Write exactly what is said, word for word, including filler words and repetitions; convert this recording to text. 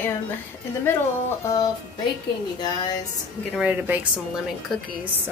I am in the middle of baking, you guys. I'm getting ready to bake some lemon cookies.